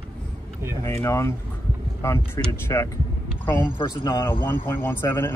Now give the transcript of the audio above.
Yeah. And a non-treated check. Chrome versus non, a 1.17 and